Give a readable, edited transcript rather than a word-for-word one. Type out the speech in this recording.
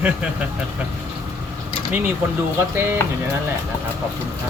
ไม่มีคนดูก็เต้นอยู่ในนั้นแหละนะครับ ขอบคุณครับ